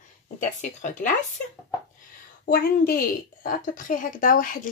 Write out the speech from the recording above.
نتاع sucre glace، وعندي à peu près هكذا واحد.